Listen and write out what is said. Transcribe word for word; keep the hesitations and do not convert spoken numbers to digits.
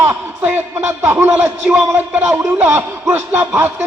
सय्यदपणा धावून आला, जीवा मला कडा उडवला. कृष्णा भास्कर.